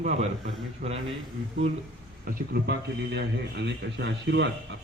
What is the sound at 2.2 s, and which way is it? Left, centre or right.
A man's voice, right.